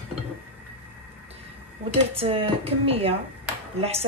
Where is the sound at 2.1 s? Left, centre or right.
Centre.